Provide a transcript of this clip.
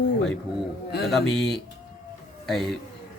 ใบพลูแล้วก็มี ไอ